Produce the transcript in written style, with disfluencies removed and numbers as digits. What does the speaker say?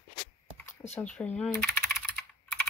That sounds pretty nice.